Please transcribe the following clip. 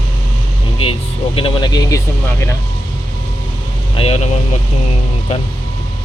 Engage. Okay naman nag-engage ng makina. Ayaw naman mag kan.